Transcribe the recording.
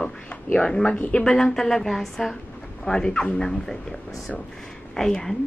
Yun, mag-iiba lang talaga sa quality ng video. So, ayan.